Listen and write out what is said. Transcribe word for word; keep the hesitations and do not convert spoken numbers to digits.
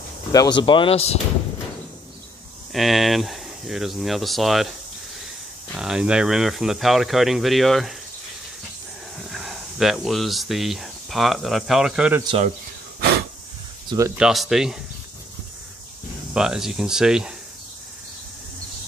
That was a bonus. And here it is on the other side. Uh, you may remember from the powder coating video, that was the part that I powder coated, so it's a bit dusty, but as you can see,